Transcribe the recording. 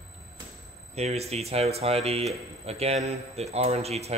Here is the tail tidy. Again, the R&G tail.